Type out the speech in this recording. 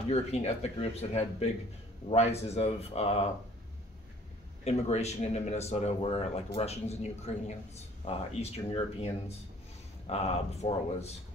European ethnic groups that had big rises of immigration into Minnesota were like Russians and Ukrainians, Eastern Europeans, before it was.